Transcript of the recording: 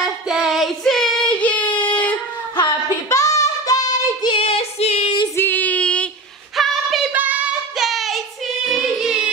Birthday to you. Happy birthday, dear Susie. Happy birthday to you.